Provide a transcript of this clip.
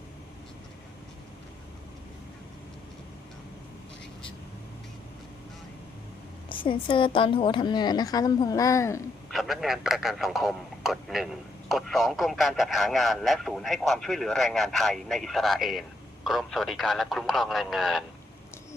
เซ็นเซอร์ตอนโทรทำงานนะคะลำโพงล่าง สำนักงานประกันสังคม กด 1 กด 2 กรมการจัดหางานและศูนย์ให้ความช่วยเหลือแรงงานไทยในอิสราเอล กรมสวัสดิการและคุ้มครองแรงงาน